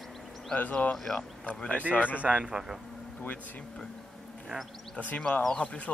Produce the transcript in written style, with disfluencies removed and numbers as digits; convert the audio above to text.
Also ja, da würde ich sagen, ist es einfacher. Do it simple. Ja. Da sind wir auch ein bisschen.